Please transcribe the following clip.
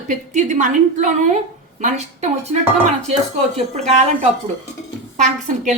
ప్రతిది మన ఇంట్లోనూ మన ఇష్టం వచ్చినట్టుగా మనం చేసుకోవచ్చు, ఎప్పుడు కావాలంటే అప్పుడు. ఫంక్షన్కి.